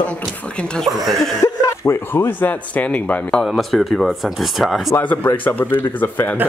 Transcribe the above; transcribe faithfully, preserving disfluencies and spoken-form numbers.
Don't, don't fucking touch me with that shit. Wait, who is that standing by me? Oh, that must be the people that sent this to us. Liza breaks up with me because of fan mail.